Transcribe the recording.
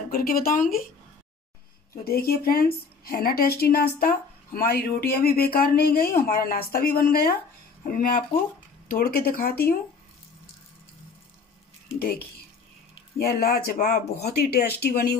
करके बताऊंगी। तो देखिए फ्रेंड्स, है ना टेस्टी नाश्ता। हमारी रोटियां भी बेकार नहीं गई, हमारा नाश्ता भी बन गया। अभी मैं आपको तोड़ के दिखाती हूँ। देखिए यह लाजवाब बहुत ही टेस्टी बनी।